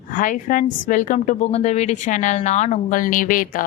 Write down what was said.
Hi friends, welcome to Pugundha Veedu channel. நான் உங்கள் நிவேதா.